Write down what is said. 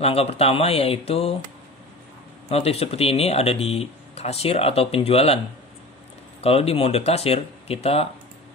Langkah pertama yaitu notif seperti ini ada di kasir atau penjualan. Kalau di mode kasir, kita